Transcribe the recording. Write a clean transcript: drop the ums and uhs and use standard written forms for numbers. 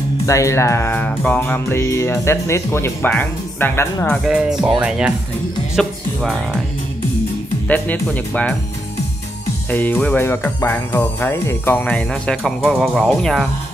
Đây là con âm ly Technics của Nhật Bản đang đánh cái bộ này nha, sub và Technics của Nhật Bản. Thì quý vị và các bạn thường thấy thì con này nó sẽ không có gõ gỗ nha.